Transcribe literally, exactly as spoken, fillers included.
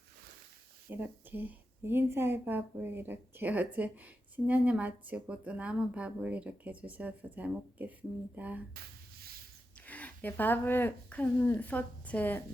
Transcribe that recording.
이렇게 흰쌀밥을 이렇게 어제 신년회 마치고 또 남은 밥을 이렇게 주셔서 잘 먹겠습니다. 네, 밥을 큰 솥에.